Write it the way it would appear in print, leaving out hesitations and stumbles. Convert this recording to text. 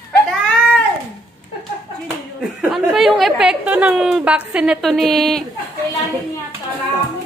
Padan! Ano ba yung epekto ng vaccine nito ni... Kailangan yata.